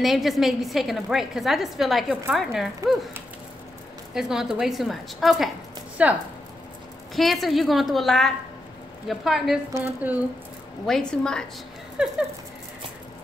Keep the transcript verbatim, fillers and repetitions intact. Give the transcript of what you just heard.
They just may be taking a break because I just feel like your partner whew, is going through way too much. Okay, so Cancer, you're going through a lot. Your partner's going through way too much.